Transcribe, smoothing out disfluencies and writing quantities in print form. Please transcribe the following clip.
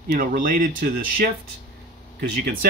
related to the shift, because you can set